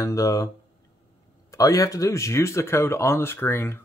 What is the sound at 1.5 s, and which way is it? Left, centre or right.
Speech, left.